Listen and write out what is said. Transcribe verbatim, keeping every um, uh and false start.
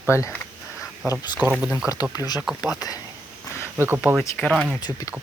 Пель. Зараз скоро будемо картоплю вже копати. Викопали тільки ранню, цю підкопали.